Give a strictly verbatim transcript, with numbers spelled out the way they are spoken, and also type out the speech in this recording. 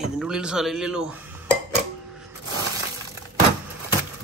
ഇതിന്റെ ഉള്ളിൽ സ്ഥലമില്ലല്ലോ.